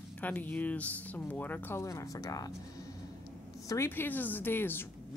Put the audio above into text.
Trying to use some watercolor and I forgot. 3 pages a day is